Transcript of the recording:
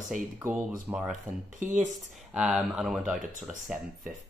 Say the goal was marathon paced, and I went out at sort of 7:15.